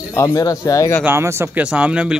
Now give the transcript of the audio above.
अब मेरा स्याही का काम है, सबके सामने।